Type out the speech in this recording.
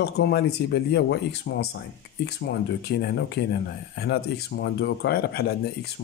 Commun اللي تيبان ليا هو x moins 5، x moins 2، كاين هنا وكاين هنايا. هنا x moins 2 au carré بحال عندنا x.